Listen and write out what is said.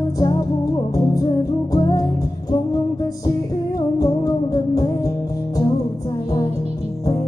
脚步，我不醉不归。朦胧的细雨，哦，朦胧的美，就再来一杯。